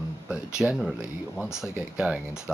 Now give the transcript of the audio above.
But generally, once they get going into